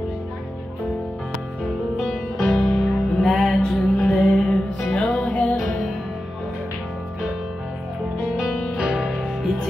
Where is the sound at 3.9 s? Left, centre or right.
Left.